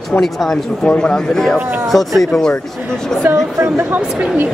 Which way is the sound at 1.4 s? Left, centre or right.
Centre.